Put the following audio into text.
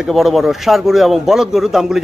বড় বড় ষাঁড় গরু এবং বলদ গরুর দামগুলি।